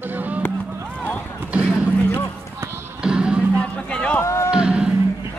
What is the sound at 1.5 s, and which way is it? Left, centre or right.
Basketball bounce, centre.